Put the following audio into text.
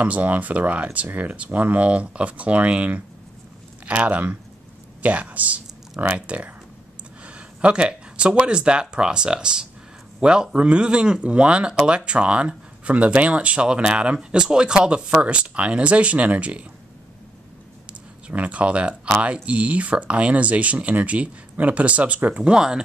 Comes along for the ride. So here it is, 1 mole of chlorine atom gas right there. Okay, so what is that process? Well, removing one electron from the valence shell of an atom is what we call the first ionization energy. So we're going to call that IE for ionization energy. We're going to put a subscript 1.